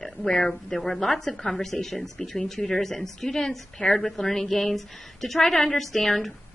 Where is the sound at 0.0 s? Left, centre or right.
Centre.